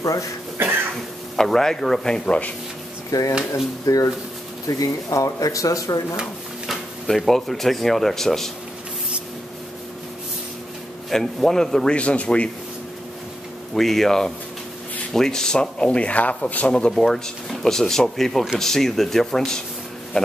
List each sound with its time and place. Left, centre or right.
0.6 s cough: right
1.3 s speech: centre
3.1 s speech: left
6.7 s speech: centre
11.1 s speech: centre; by 12.4 s left
13.7 s speech: centre; by 16.7 s left
16.9 s speech: centre